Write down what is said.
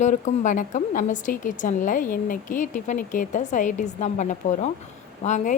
எல்லோருக்கும் வணக்கம். நம்ம ஸ்ரீ கிச்சனில் இன்றைக்கி டிஃபனுக்கு ஏற்ற சைட் டிஷ் தான் பண்ண போகிறோம். வாங்க.